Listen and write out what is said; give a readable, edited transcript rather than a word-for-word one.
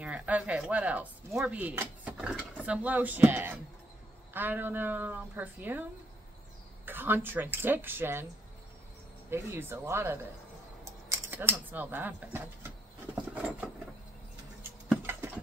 Here. Okay, what else? More beads. Some lotion. I don't know, perfume? Contradiction. They've used a lot of it. It doesn't smell that bad.